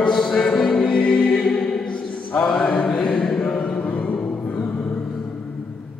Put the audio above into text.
7 years I've been a rover.